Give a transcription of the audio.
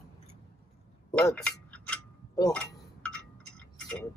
Lugs. Oh. So